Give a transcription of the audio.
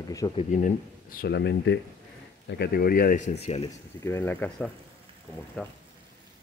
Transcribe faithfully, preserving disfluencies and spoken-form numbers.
Aquellos que tienen solamente la categoría de esenciales. Así que ven la casa como está.